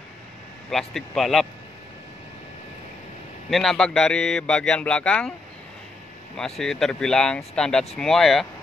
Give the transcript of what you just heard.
Plastik balap. Ini nampak dari bagian belakang masih terbilang standar semua ya.